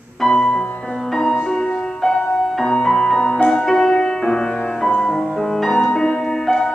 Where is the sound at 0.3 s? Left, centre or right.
Centre.